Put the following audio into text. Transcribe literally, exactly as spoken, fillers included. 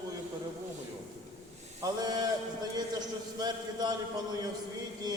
Перемогою. Але здається, що смерть і далі панує в світі.